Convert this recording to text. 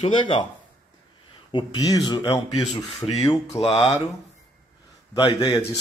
Legal. O piso é um piso frio, claro, dá ideia de